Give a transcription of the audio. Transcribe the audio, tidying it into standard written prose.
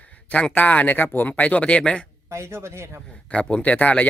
ช่างต้านะครับผมไปทั่วประเทศไหม ไปทั่วประเทศครับผม ครับผมแต่ถ้าระยะ